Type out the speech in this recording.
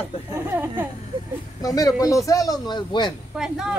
No, mire, pues los celos no es bueno. Pues no.